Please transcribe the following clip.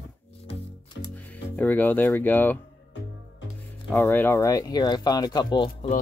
There we go, there we go. All right, all right. Here I found a couple little